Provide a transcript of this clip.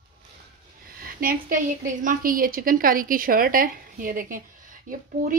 Next है ये क्रिज्मा की ये चिकनकारी की शर्ट है। ये देखें, ये पूरी।